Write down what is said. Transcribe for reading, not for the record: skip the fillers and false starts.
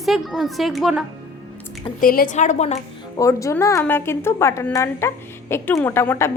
সেঁকবো না, তেলে ছাড়বো না, ওর জন্য আমরা কিন্তু বাটার নানটা একটু মোটা মোটা।